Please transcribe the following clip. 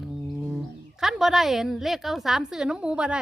คันบ่ได้เลข93ซื้อนำหมู่บ่ได้